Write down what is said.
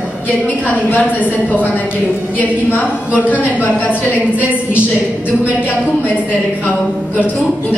գեթ մի քանի բառ ձեզ հետ փոխանակելու։ Եվ հիմա, որքան էլ բարկացրել ենք ձեզ, հիշեք, դուք մեր կյանքում մեծ դեր եք խաղում, կրթում ու։